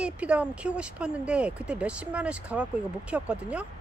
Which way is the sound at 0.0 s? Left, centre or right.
Centre.